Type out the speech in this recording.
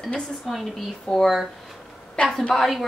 And this is going to be for Bath & Body Works.